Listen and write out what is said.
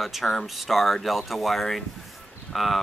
term star delta wiring.